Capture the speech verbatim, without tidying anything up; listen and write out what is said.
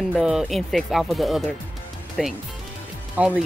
The insects off of the other things. Only.